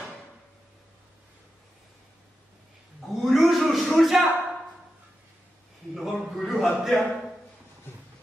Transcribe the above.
ഗുരു ശുശ്രൂഷ, not Guru Hatya.